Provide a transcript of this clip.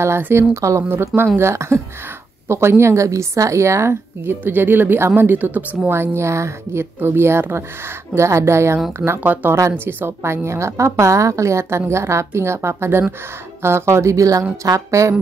Alasin kalau menurut mah enggak, pokoknya nggak bisa ya gitu. Jadi lebih aman ditutup semuanya gitu, biar nggak ada yang kena kotoran si sopanya. Nggak apa-apa kelihatan nggak rapi, nggak apa-apa. Dan kalau dibilang capek.